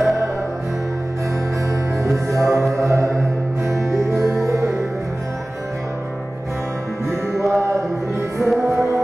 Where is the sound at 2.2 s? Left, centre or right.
Right.